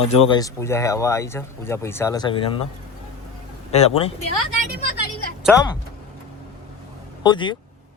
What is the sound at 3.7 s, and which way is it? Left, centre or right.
Speech, centre.